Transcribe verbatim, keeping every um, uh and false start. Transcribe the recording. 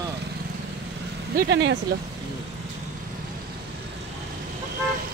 ଦୁଇଟା ନେଇ ଆସିଲ।